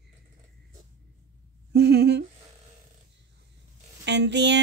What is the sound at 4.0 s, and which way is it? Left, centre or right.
Speech, right.